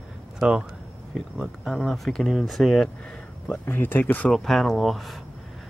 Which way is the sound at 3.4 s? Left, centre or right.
Left.